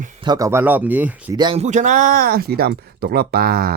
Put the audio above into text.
เท่ากับว่ารอบนี้ สีแดงผู้ชนะ สีดำตกรอบไป